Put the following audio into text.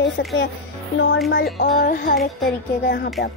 ले सकते हैं, नॉर्मल और हर एक तरीके का यहाँ पे।